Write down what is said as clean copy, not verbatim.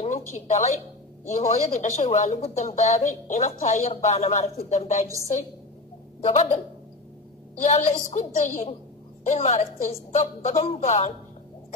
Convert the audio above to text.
Ninkii dhalay iyo hooyadii dhashay waa lagu dambaabay, inataa yar baana maaragtay dambaajisay gabadhan. Yaan la isku dayin in maaragtay dad badan baan.